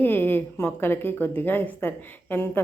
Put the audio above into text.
మొక్కలకి కొద్దిగా ఇస్తారు. ఎంత.